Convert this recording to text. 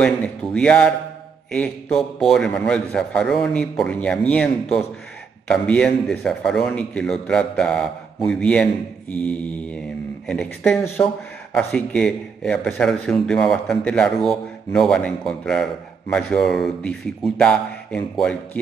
Pueden estudiar esto por el manual de Zaffaroni, por lineamientos también de Zaffaroni, que lo trata muy bien y en extenso, así que a pesar de ser un tema bastante largo, no van a encontrar mayor dificultad en cualquier